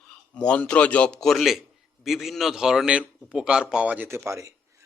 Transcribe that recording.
মন্ত্র জপ করলে বিভিন্ন ধরনের উপকার পাওয়া যেতে পারে।